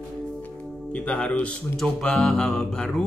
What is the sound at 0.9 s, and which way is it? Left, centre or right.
Speech, centre.